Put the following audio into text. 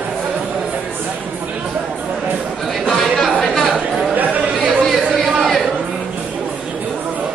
Ahí está, ahí está, ahí está. Sigue, sigue, sigue, sigue.